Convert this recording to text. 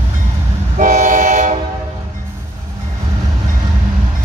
(no speech)